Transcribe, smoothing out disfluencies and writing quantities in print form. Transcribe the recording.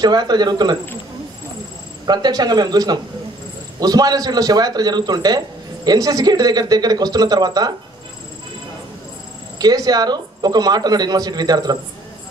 శివయాత్ర జరుగుతున్నది, ప్రత్యక్షంగా మేము చూసినాం. ఉస్మానియా యూనివర్సిటీలో శివయాత్ర జరుగుతుంటే ఎన్సీసీ గేట్ దగ్గరికి వస్తున్న తర్వాత కేసీఆర్ ఒక మాట అన్నాడు యూనివర్సిటీ విద్యార్థులకు.